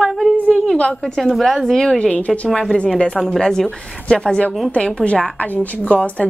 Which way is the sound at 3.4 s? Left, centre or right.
Centre.